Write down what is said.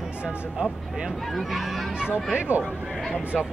Sends it up, and Ruby Salbego comes up.